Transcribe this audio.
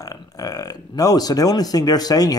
No, so the only thing they're saying